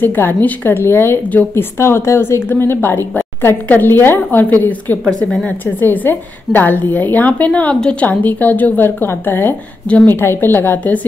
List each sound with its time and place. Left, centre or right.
0.0 s a woman's voice: left